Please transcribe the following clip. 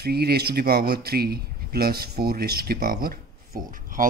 3 raised to the power 3 plus 4 raised to the power 4. How